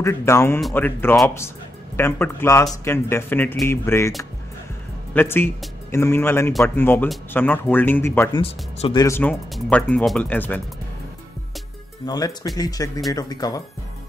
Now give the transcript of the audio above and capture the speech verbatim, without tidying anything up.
Put it down or it drops, tempered glass can definitely break. Let's see in the meanwhile any button wobble. So I'm not holding the buttons, so there is no button wobble as well. Now let's quickly check the weight of the cover.